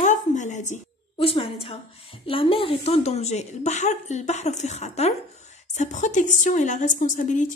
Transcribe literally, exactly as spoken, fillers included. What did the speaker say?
Maladie. واش معناتها؟ La mer est en danger. البحر البحر في خطر. Sa protection est la responsabilité.